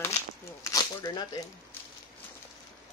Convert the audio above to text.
Yung order natin.